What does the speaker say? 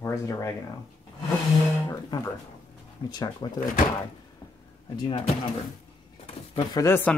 Or is it oregano? I don't remember. Let me check. What did I buy? I do not remember. But for this, I'm